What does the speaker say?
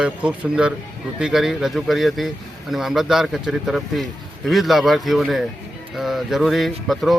ખૂબ સુંદર કૃતિ કરી રજૂ કરી હતી અને મામલતદાર કચેરી તરફથી વિવિધ લાભાર્થીઓને જરૂરી પત્રો.